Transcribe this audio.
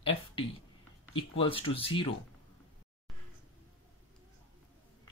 Ft equals to 0.